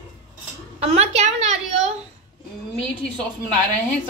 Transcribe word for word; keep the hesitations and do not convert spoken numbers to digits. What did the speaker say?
अम्मा क्या बना रही हो? मीठी सॉस बना रहे हैं।